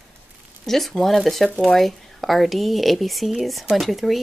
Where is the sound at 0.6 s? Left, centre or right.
Centre.